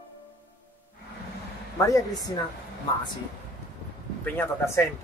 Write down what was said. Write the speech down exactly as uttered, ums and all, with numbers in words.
Maria Cristina Masi, impegnata da sempre.